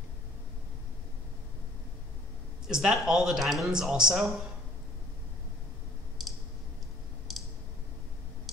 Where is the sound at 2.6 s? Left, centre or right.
Centre.